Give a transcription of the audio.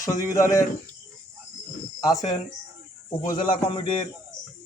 মৎস্যজীবী দলের আছেন উপজেলা কমিটির।